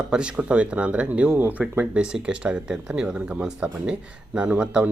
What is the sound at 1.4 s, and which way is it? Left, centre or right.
Speech, right.